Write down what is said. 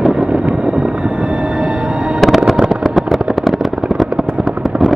(no speech)